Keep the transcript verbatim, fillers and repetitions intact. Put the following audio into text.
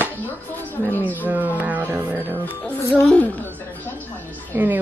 Let me zoom out a little. Zoom. Anyway.